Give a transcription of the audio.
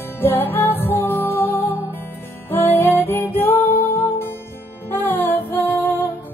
והאחות, הידידות, אהבה.